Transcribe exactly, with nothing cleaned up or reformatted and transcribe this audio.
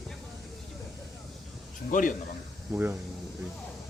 중거리였나 방금. 뭐야, 우리.